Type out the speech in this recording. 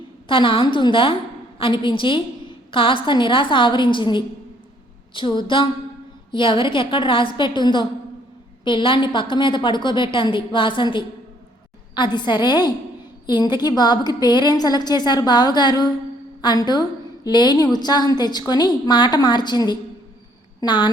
తన ఆంతుందా అనిపించి కాస్త నిరాశ ఆవరించింది. చూద్దాం ఎవరికి ఎక్కడ రాసిపెట్టుందో. పిల్లాన్ని పక్క మీద పడుకోబెట్టంది వాసంతి. అది సరే, ఇంతకీ బాబుకి పేరేం సెలెక్ట్ చేశారు బావగారు అంటూ లేని ఉత్సాహం తెచ్చుకొని మాట మార్చింది. నాన్న.